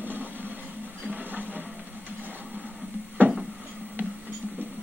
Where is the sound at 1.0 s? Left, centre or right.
Right.